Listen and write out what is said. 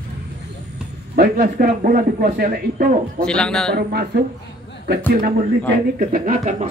Baiklah, sekarang bola dikuasai oleh Ito. Pemain yang baru masuk, kecil namun lincah ini ketengahkan.